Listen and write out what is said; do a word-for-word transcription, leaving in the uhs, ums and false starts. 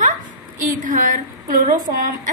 Ether, chloroform.